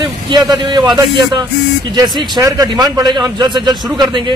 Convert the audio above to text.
किया था, जो ये वादा किया था कि जैसे ही शहर का डिमांड बढ़ेगा हम जल्द से जल्द शुरू कर देंगे।